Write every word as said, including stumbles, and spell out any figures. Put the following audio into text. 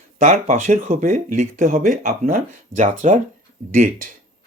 তার পাশের খোপে লিখতে হবে আপনার যাত্রার ডেট।